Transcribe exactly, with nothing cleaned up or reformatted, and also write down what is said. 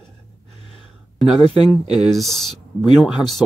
Another thing is we don't have